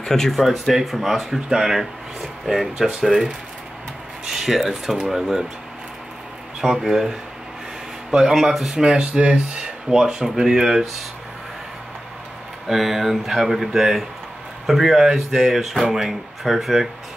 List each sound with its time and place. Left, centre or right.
0.0 s speech: centre
0.4 s speech: centre
4.3 s speech: centre
6.6 s speech: centre
8.7 s speech: centre
12.6 s speech: centre